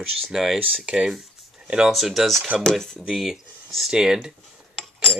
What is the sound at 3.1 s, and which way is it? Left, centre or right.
Speech, centre.